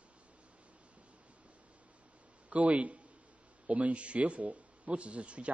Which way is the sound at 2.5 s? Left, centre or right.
Right.